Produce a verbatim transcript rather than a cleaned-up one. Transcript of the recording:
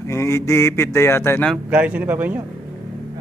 Diipit da yata. Na, guys, ini papa inyo.